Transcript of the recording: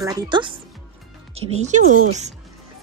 Laditos. ¡Qué bellos!